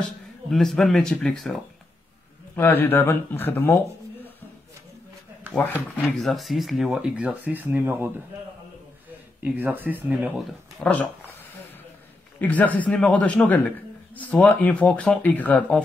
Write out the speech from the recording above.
بالنسبة لل multiplexeur. اجي دابا نخدمو واحد l'exercice اللي هو exercice numéro 2. Exercice numéro 2، رجع exercice numéro 2، شنو قال لك؟ Soit une fonction y.